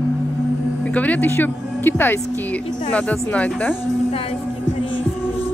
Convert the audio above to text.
Говорят, еще китайские надо знать, да? Китайский, корейский.